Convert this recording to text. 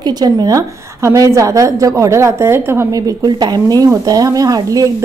kitchen में ना हमें ज़्यादा जब ऑर्डर आता है तब हमें बिल्कुल टाइम नहीं होता है, हमें हार्डली एक